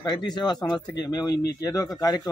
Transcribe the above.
ప్రగతి సేవా సంస్థకి మేము మీకు ఏదో ఒక కార్యక్రమం.